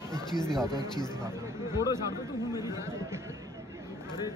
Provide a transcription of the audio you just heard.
एक चीज़ दिखाता हूँ, एक चीज़ दिखाता हूँ। फोटो छाड़ दो तू मेरी।